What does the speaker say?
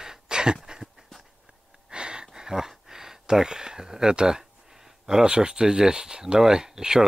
Так, это, раз уж ты здесь, давай еще раз.